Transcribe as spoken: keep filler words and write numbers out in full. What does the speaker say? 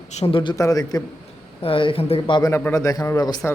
সৌন্দর্য তারা দেখতে এখান থেকে পাবেন আপনারা, দেখানোর ব্যবস্থা।